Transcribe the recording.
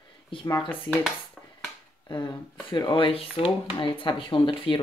Ich mache es jetzt für euch so. Na, jetzt habe ich 104.